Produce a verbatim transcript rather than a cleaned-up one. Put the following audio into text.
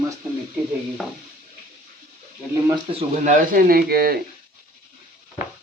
મસ્ત મીઠી થઈ ગઈ છે. એટલી મસ્ત સુગંધ આવે છે ને કે.